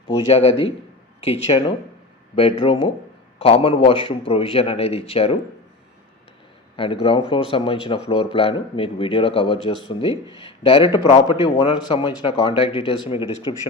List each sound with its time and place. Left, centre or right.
0.3 s speech: left
6.7 s speech: left